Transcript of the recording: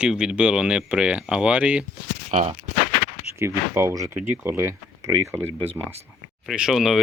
Шків відбило не при аварії, а шків відпав вже тоді, коли проїхались без масла. Прийшов новий.